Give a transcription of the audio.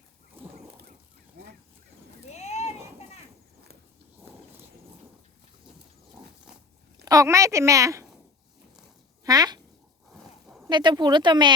ออกไหมติแม่ ฮะ ได้ตัวผู้หรือตัวแม่